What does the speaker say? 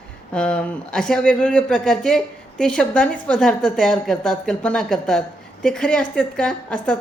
अशा वेगवेगळ्या प्रकारचे ते शब्दानीच पदार्थ तयार करतात, कल्पना करतात. ते खरे असतात का? असतात.